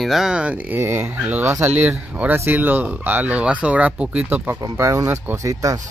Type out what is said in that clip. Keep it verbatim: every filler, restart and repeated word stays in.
Y los va a salir, ahora sí lo, a los va a sobrar poquito para comprar unas cositas.